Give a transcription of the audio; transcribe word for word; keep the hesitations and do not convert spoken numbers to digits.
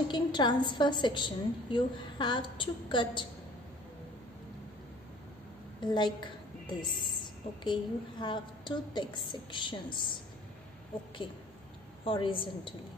Making transverse section, you have to cut like this. Okay, you have to take sections, okay, horizontally.